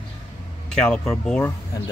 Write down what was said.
Caliper bore and